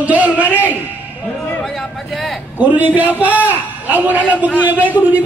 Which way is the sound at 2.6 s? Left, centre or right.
Right.